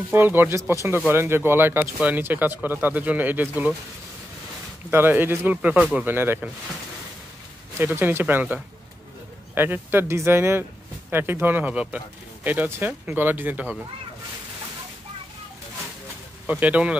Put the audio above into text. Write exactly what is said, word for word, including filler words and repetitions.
Simple gorgeous পছন্দ করেন, যে গলায় কাজ করা, নিচে কাজ করা, তাদের জন্য এই ড্রেসগুলো, তারা এই ড্রেসগুলো প্রেফার করবেন। এই দেখেন, এটা হচ্ছে নিচে প্যানেলটা, এক একটা ডিজাইনের এক এক ধরনের হবে আপনার। এটা হচ্ছে গলার ডিজাইনটা হবে। ওকে, এটা ওনারা।